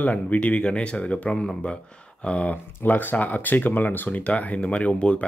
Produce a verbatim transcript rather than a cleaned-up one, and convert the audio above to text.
And VTV Ganesh, அதுக்கப்புறம் நம்ம லாக்ஸா Akshay Kamal and Sunita, இந்த மாதிரி ஒம்பது.